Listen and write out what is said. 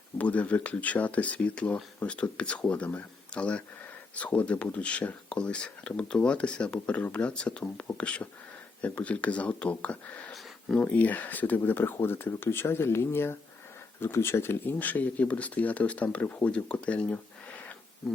Буде виключати світло ось тут під сходами. Але сходи будуть ще колись ремонтуватися або перероблятися, тому поки що якби тільки заготовка. Ну і сюди буде приходити виключатель, лінія, виключатель інший, який буде стояти ось там при вході в котельню.